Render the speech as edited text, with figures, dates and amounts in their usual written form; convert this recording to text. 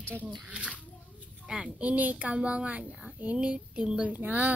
Dan ini kambangannya, ini timbelnya.